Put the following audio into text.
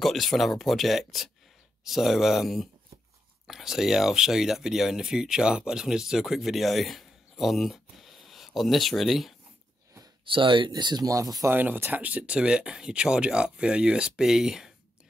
Got this for another project, so yeah, I'll show you that video in the future, but I just wanted to do a quick video on this really. So this is my other phone. I've attached it to it. You charge it up via USB.